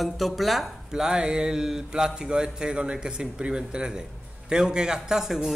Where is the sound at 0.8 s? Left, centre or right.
Centre.